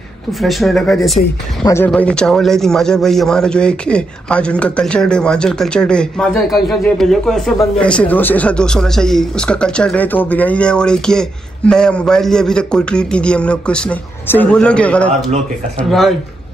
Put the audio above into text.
तो फ्रेश होने लगा जैसे ही माजर भाई ने चावल लाई थी। माजर भाई हमारा जो एक आज उनका कल्चर डे, माजर कल्चर डे, माजर कल्चर डे पे देखो ऐसे बन जाए, ऐसे दोस्त, ऐसा दोस्त होना चाहिए। उसका कल्चर डे तो वो बिरयानी लिया और एक ये नया मोबाइल लिया, अभी तक कोई ट्रीट नहीं दी हम लोग को इसने। सही बोल रहा हूँ क्या गलत? राइट।